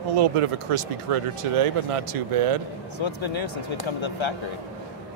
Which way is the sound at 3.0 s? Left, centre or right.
Left.